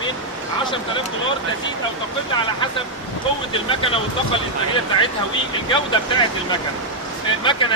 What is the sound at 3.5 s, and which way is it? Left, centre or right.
Speech, centre.